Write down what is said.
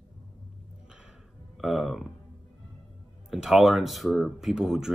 Intolerance for people who